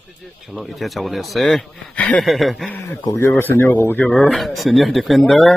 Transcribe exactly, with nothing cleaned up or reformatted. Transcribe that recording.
চলো, এতিয়া যাবলৈ আছে। Goalkeeper, senior goalkeeper, senior defender.